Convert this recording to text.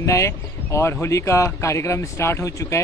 है और होली का कार्यक्रम स्टार्ट हो चुका है।